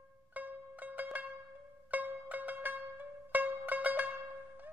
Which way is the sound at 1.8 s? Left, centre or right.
Right.